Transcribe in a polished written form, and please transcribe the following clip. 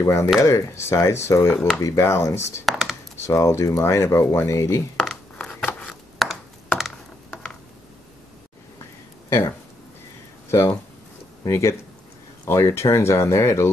On the other side, so it will be balanced. So I'll do mine about 180. There. So when you get all your turns on there, it'll